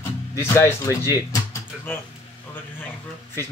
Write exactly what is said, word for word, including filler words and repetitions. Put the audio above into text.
This guy is legit. There's no. I'll let you hang, bro.